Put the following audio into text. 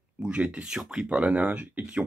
où j'ai été surpris par la nage et qui ont